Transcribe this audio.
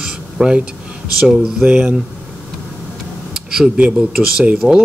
Right? So then should be able to save all.